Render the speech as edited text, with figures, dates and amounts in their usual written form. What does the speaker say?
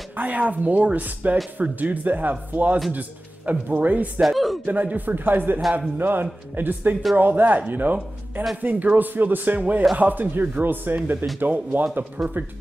I have more respect for dudes that have flaws and just embrace that than I do for guys that have none and just think they're all that, you know? And I think girls feel the same way. I often hear girls saying that they don't want the perfect